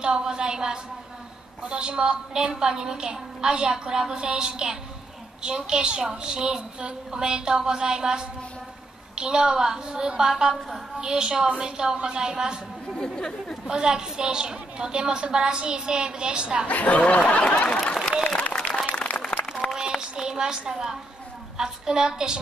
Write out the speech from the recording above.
とうございます。今年も連覇に向けアジアクラブ選手権準決勝進出おめでとうございます。昨日はスーパーカップ優勝おめでとうございます。尾崎選手、とても素晴らしいセーブでした。テレビの前で応援していましたが、熱くなってし